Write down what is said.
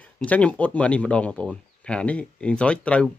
អញ្ចឹងខ្ញុំអ៊ុតមើលនេះម្ដងបងប្អូនថានេះអ៊ីងសយត្រូវ។